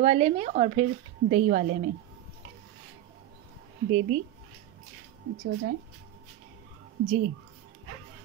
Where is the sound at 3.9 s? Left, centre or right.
Right.